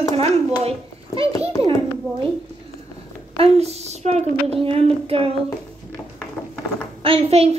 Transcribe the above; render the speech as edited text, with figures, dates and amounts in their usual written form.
And I'm a boy. I'm Peep and I'm a boy. I'm Sparkle Boogie and I'm a girl. I'm Fang.